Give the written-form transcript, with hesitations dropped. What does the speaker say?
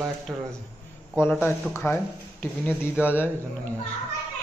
একটা রয়েছে, কলাটা একটু খায়, টিফিনে দিয়ে দেওয়া যায়, এই জন্য নিয়ে আসি।